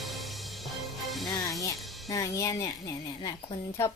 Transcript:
หน้าเงี้ยหน้าเงี้ยเนี่ยเนี่ยเนี่ยนะคนชอบ